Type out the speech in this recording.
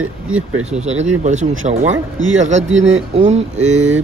10 pesos. Acá tiene, parece un yaguá. Y acá tiene un